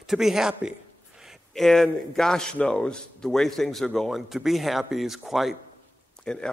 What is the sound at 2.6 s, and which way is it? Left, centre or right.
Speech, left.